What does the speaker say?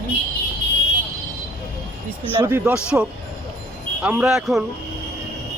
শুধু দর্শক, আমরা এখন।